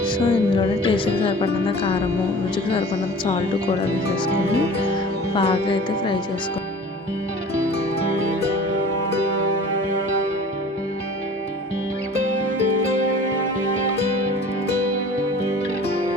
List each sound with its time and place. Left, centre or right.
0.0 s music: centre
5.3 s music: left